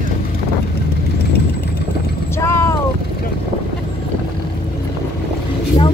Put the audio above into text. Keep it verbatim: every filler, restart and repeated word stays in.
Ciao. Ciao.